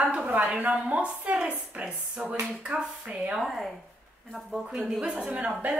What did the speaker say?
Tanto provare una Monster Espresso con il caffè. Una botta. Quindi questa sembra una bella.